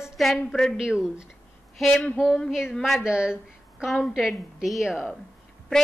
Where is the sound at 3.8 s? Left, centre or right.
Centre.